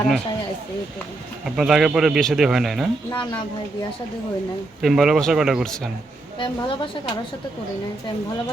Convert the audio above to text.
আশায় আইছি ইউটিউবে। আপনার আগে পরে বিয়ে শাদী হয় নাই না? না না ভাই, বিয়া শাদী হয় নাই। প্রেম ভালোবাসা কটা করছেন? প্রেম ভালোবাসা কারোর সাথে করি নাই, প্রেম ভালোবাসা।